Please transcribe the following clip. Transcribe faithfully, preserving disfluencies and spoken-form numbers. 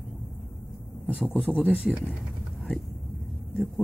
まあ、そこそこですよね。はい。で、こ